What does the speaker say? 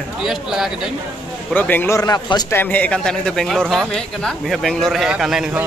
Test लगा के जाई। पूरा बेंगलोर ना फर्स्ट टाइम है एकान तानु तो बेंगलोर हो। नुई बेंगलोर है एकान नुई।